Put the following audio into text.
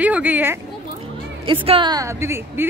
हो गई है इसका। दीदी।